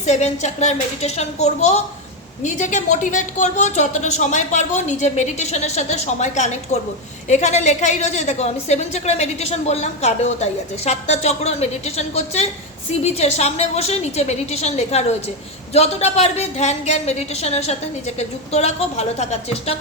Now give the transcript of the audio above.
Seven চাকরার meditation করব, নিজেকে motivate করব, যতটা সময় পারবো নিজের মেডিটেশনের সাথে সময় কানেক্ট করব। এখানে লেখাই রয়েছে, দেখো আমি সেভেন চাকরা মেডিটেশন বললাম, কার্ডেও তাই আছে, সাতটা চক্র মেডিটেশন করছে, সি বিচের সামনে বসে, নিচে মেডিটেশন লেখা রয়েছে। যতটা পারবে ধ্যান জ্ঞান মেডিটেশনের সাথে নিজেকে যুক্ত রাখো, ভালো থাকার চেষ্টা।